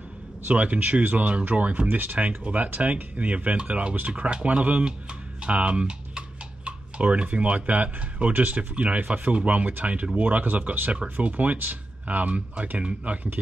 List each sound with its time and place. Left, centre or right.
0.5 s speech: right
11.5 s speech: right